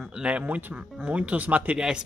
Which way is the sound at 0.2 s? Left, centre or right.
Right.